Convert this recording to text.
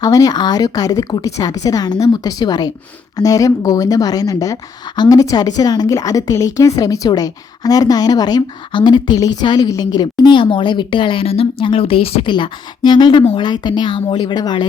അവനെ ആരോ കരുതിക്കൂട്ടി ചതിച്ചതാണെന്ന് മുത്തശ്ശി പറയും. അന്നേരം ഗോവിന്ദൻ പറയുന്നുണ്ട്, അങ്ങനെ ചതിച്ചതാണെങ്കിൽ അത് തെളിയിക്കാൻ ശ്രമിച്ചൂടെ? അന്നേരം നയന പറയും, അങ്ങനെ തെളിയിച്ചാലും ഇല്ലെങ്കിലും ഇനി ആ മോളെ വിട്ടുകളയാനൊന്നും ഞങ്ങൾ ഉദ്ദേശിച്ചിട്ടില്ല. ഞങ്ങളുടെ മോളായി തന്നെ ആ മോൾ ഇവിടെ.